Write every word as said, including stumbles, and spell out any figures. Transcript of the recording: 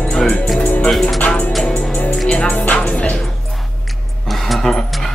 Hey, hey. And I saute.